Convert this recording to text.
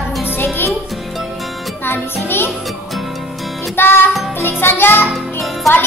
Messaging. Nah, di sini kita klik saja invalid.